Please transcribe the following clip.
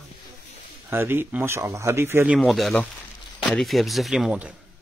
هذه ما شاء الله، هذه فيها les modèles، هذه فيها بزاف les modèles.